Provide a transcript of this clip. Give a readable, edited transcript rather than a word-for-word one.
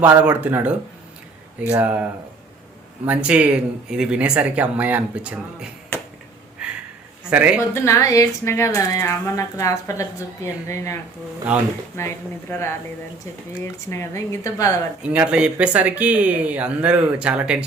బాధపడుతున్నాడు. ఇక మంచి ఇది వినేసరికి అమ్మాయి అనిపించింది. సరే. పొద్దున ఏడ్చిన కదా, అమ్మ నాకు హాస్పిటల్కి చూపియండి, నాకు నైట్ నిద్ర రాలేదని చెప్పి ఏడ్చిన కదా, ఇంత బాధపడుతుంది. ఇంకా అట్లా చెప్పేసరికి అందరూ చాలా టెన్షన్.